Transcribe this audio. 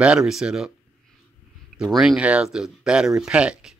Battery setup. The ring has the battery pack.